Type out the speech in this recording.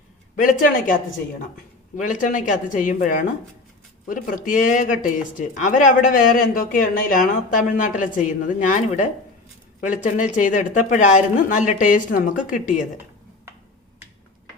വെളിച്ചെണ്ണയ്ക്കകത്ത് ചെയ്യണം. വെളിച്ചെണ്ണയ്ക്കകത്ത് ചെയ്യുമ്പോഴാണ് ഒരു പ്രത്യേക ടേസ്റ്റ്. അവരവിടെ വേറെ എന്തൊക്കെ എണ്ണയിലാണ് തമിഴ്നാട്ടിൽ ചെയ്യുന്നത്. ഞാനിവിടെ വെളിച്ചെണ്ണയിൽ ചെയ്തെടുത്തപ്പോഴായിരുന്നു നല്ല ടേസ്റ്റ് നമുക്ക് കിട്ടിയത്.